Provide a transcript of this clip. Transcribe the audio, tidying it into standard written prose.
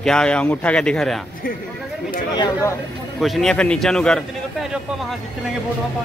क्या अंगूठा क्या दिखा रहा? कुछ नहीं है, फिर नीचे नु कर। वहाँ खींच लेंगे फोटो।